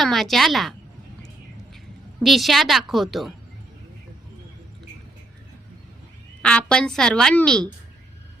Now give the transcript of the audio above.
समाजाला दिशा दाखवतो. आपण सर्वांनी.